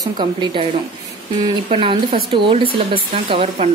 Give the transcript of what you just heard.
Complete ஆகிடும். இப்போ நான் வந்து first old syllabus தான் கவர் பண்ணுறேன்.